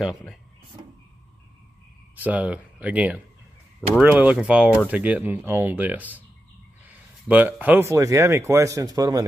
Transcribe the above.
Company. So again, really looking forward to getting on this. But hopefully, if you have any questions, put them in the